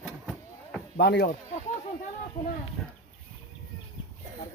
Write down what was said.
বানিগর।